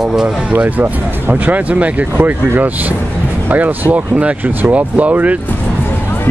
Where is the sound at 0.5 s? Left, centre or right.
Right.